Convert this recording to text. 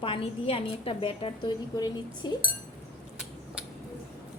পানি দিয়ে আমি একটা ব্যাটার তৈরি করে নিচ্ছি।